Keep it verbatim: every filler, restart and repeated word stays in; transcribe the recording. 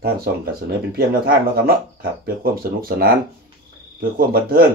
ทางช่องก็เสนอเป็นเพียงแนวทางเนาะครับเนาะครับเพื่อความสนุกสนาน เพื่อความบันเทิง